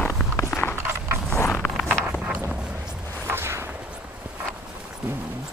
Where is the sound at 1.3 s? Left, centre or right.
Left.